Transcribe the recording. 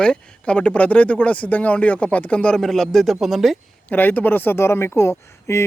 కాబట్టి ప్రతి రైతు కూడా సిద్ధంగా ఉండి ఈ యొక్క పథకం ద్వారా మీరు లబ్ధి అయితే పొందండి. రైతు భరోసా ద్వారా మీకు ఈ